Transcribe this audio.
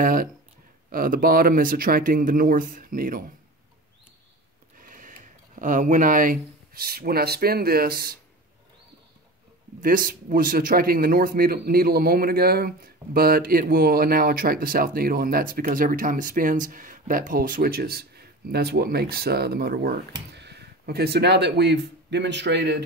That the bottom is attracting the north needle. When I spin this, this was attracting the north needle a moment ago, but it will now attract the south needle, and that's because every time it spins, that pole switches. And that's what makes the motor work. Okay, so now that we've demonstrated